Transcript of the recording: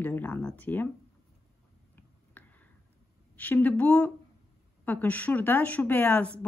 De öyle anlatayım. Şimdi bu bakın şurada şu beyaz.